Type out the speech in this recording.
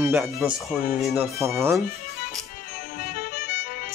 من بعد ما سخن لينا الفران.